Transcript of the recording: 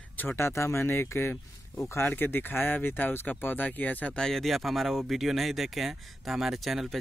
छोटा था, मैंने एक उखाड़ के दिखाया भी था उसका पौधा कि ऐसा था। यदि आप हमारा वो वीडियो नहीं देखे हैं तो हमारे चैनल पे।